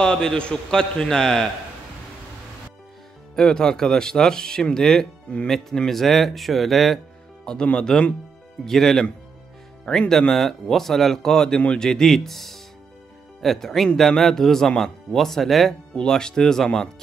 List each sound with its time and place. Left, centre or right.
0.0 s a man's voice: centre
3.3 s speech: centre
5.3 s a man's voice: left
5.8 s speech: centre
15.9 s speech: left